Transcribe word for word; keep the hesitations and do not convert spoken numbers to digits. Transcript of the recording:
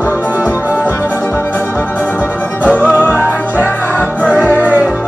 Oh, I cannot pray.